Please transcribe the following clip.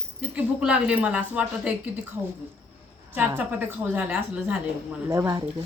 इतकी भूक लागली मला, असं वाटत आहे किती खाऊ, चार चपात्या खाऊ झाल्या, असलं झालंय मला. लय भारी.